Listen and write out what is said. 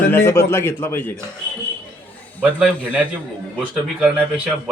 हल्ल्याचा बदला घेतला पाहिजे का? बदला घेण्याची गोष्ट मी करण्यापेक्षा.